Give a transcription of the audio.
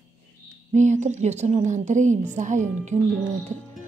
මේ අතර ජොසොන් වනාන්තරයේ ඉම් සහ යොන්කියුන් බිම අතර.